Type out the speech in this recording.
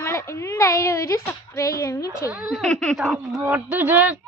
നമ്മൾ എന്തായാലും ഒരു സബ്സ്ക്രൈബ് ചെയ്യും.